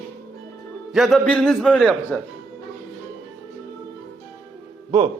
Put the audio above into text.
Ya da biriniz böyle yapacak. Bu.